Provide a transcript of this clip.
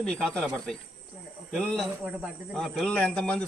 మీ ఖాతాలో పడతాయి. పిల్లలు ఎంతమంది?